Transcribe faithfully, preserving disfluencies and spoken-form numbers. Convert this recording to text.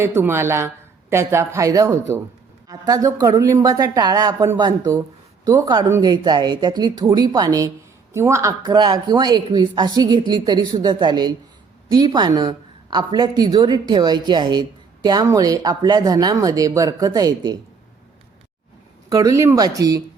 तुम्हाला त्याचा फायदा होतो. आता जो कडुलिंबाचा टाळा आपण बांधतो तो काढून घ्यायचा आहे. त्यातली थोडी पाने किंवा अकरा किंवा एकवीस अशी घेतली तरीसुद्धा चालेल. ती पानं आपल्या तिजोरीत ठेवायची आहेत, त्यामुळे आपल्या धनामध्ये बरकत येते. कडुलिंबाची.